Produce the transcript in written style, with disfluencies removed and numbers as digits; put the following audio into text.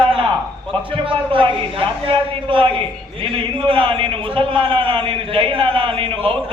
ಪಕ್ಷಪಾತವಾಗಿ, ಜಾತ್ಯತೀತವಾಗಿ, ನೀನು ಹಿಂದೂನಾ, ನೀನು ಮುಸಲ್ಮಾನನ, ನೀನು ಜೈನನ, ನೀನು ಬೌದ್ಧ.